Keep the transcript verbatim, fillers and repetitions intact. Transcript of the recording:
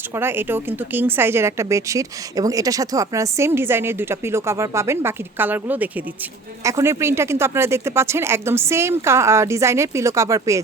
করা। এটাও কিন্তু কিং সাইজের একটা বেডশিট এবং এটার সাথেও আপনারা সেম ডিজাইনের দুইটা পিলো কাভার পাবেন। বাকি কালারগুলো দেখিয়ে দিচ্ছি। এখন এই প্রিন্টটা কিন্তু আপনারা দেখতে পাচ্ছেন, একদম সেম ডিজাইনের পিলো কাভার পেয়ে।